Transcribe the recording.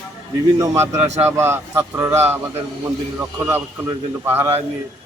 বিভিন্ন মাদ্রাসা বা ছাত্ররা আমাদের মন্দিরের রক্ষণাবেক্ষণের জন্য পাহারা নিয়ে।